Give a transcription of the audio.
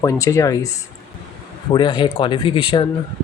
45. पुढे आहे क्वालिफिकेशन.